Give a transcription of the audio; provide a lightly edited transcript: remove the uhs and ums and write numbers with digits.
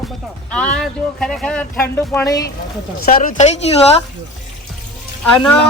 આ જો ખરેખર ઠંડુ પાણી શરૂ થઈ ગયું હો. અને.